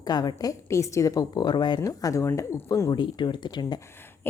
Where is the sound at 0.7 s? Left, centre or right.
Left.